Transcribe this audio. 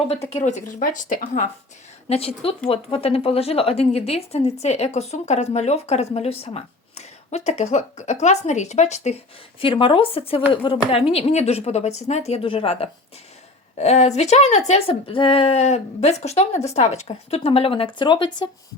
Робить такий розіграш, бачите? Ага. Значить, тут вот вони положили один єдиний, це екосумка, розмальовка, розмалюй сама. Ось таке класна річ. Бачите, фірма Роса це виробляє. Мені дуже подобається, знаєте, я дуже рада. Звичайно, це все безкоштовна доставочка. Тут намальовано, як це робиться.